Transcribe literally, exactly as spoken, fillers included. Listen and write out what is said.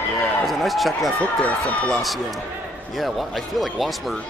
Yeah. There's a nice check left hook there from Palacio. Yeah, well, I feel like Wassmer